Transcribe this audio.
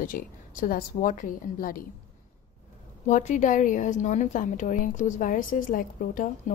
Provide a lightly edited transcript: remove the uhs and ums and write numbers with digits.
So that's watery and bloody. Watery diarrhea is non-inflammatory and includes viruses like rota,